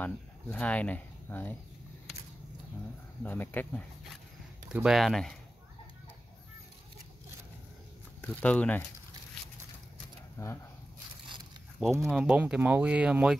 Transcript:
Thứ hai này, đấy. Đó, mạch cắt này. Thứ ba này. Thứ tư này. Đó. Bốn cái mối.